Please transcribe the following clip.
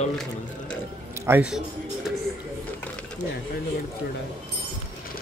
Ice.